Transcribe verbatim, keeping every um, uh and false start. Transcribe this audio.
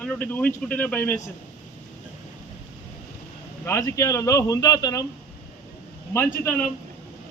అన్నట్టు ఊహించుకుంటేనే భయం వేసింది. రాజకీయాలలో హుందాతనం, మంచితనం.